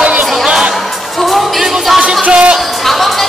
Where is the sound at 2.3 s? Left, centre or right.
Right.